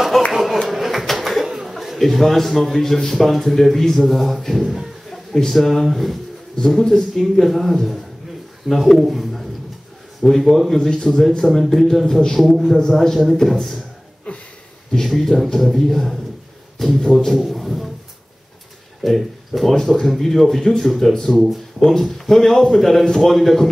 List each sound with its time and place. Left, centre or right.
0.3 s a sound: centre
0.7 s speech: centre
6.8 s a man's voice: centre
12.4 s speech: centre
14.3 s a sound: left
15.0 s a man's voice: centre
17.3 s a man's voice: centre
19.0 s a man's voice: centre
21.4 s speech: centre
21.8 s a man's voice: centre